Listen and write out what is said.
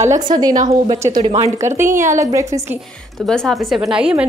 अलग सा देना हो, बच्चे तो डिमांड करते ही हैं अलग ब्रेकफास्ट की, तो बस आप इसे बनाइए। मैंने